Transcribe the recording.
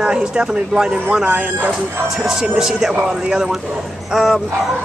He's definitely blind in one eye and doesn't seem to see that well out of the other one.